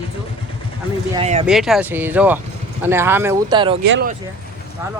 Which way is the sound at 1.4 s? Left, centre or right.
Centre.